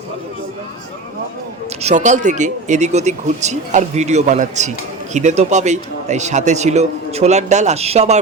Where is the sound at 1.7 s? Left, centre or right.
Right.